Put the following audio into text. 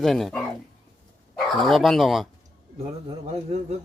তাই না? এবার বান্ধব মা। ধরো ধরো ভালো ধরো।